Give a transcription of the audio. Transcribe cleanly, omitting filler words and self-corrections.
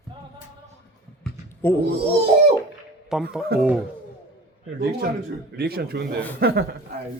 오, 오, 빰빰 오. 리액션 좋은데요. 아.